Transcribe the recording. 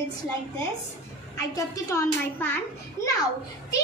It's like this. I kept it on my pan. Now,